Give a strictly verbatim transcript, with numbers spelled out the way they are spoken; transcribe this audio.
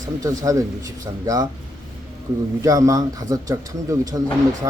삼천사백육십 상자, 그리고 유자망 다섯 짝 참조기 천삼백사십.